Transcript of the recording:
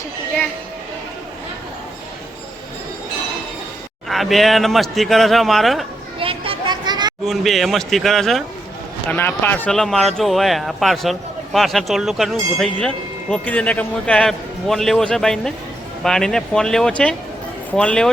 આ બેન મસ્તી કરે છે મારે, બેન બે મસ્તી કરે છે. અને આ પાર્સલ મારે જો હોય, આ પાર્સલ ચોલ્લું કરીને ઊભું થઈ ગયું છે. રોકી દઈને કે હું કહે ફોન લેવો છે બાઈને, બાણીને ફોન લેવો છે, ફોન લેવો.